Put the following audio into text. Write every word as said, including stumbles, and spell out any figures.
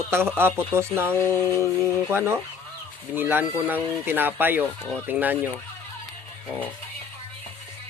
Uh, putos ng ano, binilan ko ng tinapay oh. Oh, tingnan nyo. Oh.